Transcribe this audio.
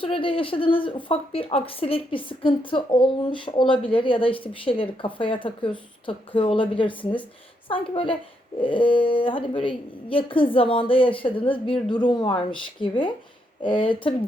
Sürede yaşadığınız ufak bir aksilik, bir sıkıntı olmuş olabilir ya da işte bir şeyleri kafaya takıyor olabilirsiniz. Sanki böyle hani böyle yakın zamanda yaşadığınız bir durum varmış gibi. Tabii.